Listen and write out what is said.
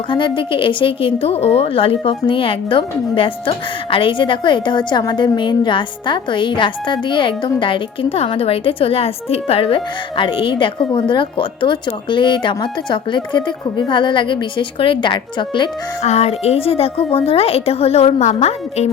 দোকানের দিকে এসেই কিন্তু ও ললিপপ নিয়ে একদম ব্যস্ত। আর এই যে দেখো, এটা হচ্ছে আমাদের মেন রাস্তা। তো এই রাস্তা দিয়ে একদম ডাইরেক্ট কিন্তু আমাদের বাড়িতে চলে আসতেই পারবে। আর এই দেখো বন্ধুরা, কত চকলেট। আমার তো চকলেট খেতে খুবই ভালো লাগে, বিশেষ করে ডার্ক চকলেট। আর এই যে দেখো বন্ধুরা, এটা হলো ওর মামা। এই।